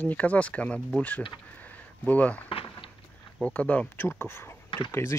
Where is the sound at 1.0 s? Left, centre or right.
Left.